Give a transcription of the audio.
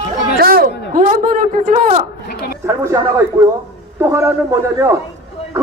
자, 구호 한번 외칩시다. 잘못이 하나가 있고요. 또 하나는 뭐냐면.